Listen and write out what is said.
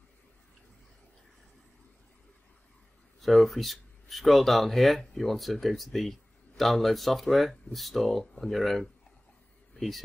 So if we scroll down here, if you want to go to the download software, install on your own PC.